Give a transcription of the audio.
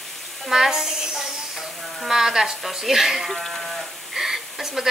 Mas magastos yun. Mas